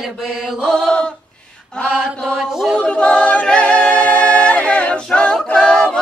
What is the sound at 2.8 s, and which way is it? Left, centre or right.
A capella, left.